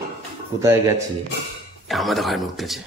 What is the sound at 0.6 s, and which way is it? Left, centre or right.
Speech, centre.